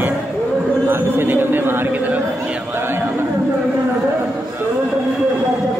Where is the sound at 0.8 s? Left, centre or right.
Right.